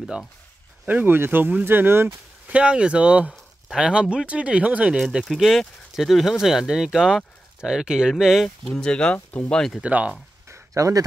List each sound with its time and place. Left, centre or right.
1.0 s speech: right
2.4 s speech: centre
5.2 s speech: centre
8.6 s speech: centre
9.8 s speech: right
10.5 s a sound: right